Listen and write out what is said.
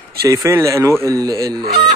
شايفين.